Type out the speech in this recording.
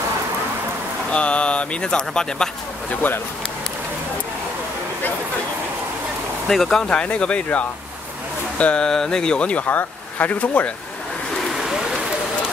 明天早上8点半我就过来了。那个刚才那个位置啊，那个有个女孩，还是个中国人。